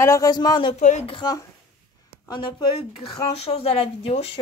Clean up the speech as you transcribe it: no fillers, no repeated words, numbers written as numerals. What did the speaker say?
Malheureusement, on n'a pas eu grand chose dans la vidéo. Je suis